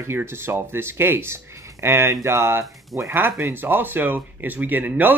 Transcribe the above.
Here to solve this case. And what happens also is we get another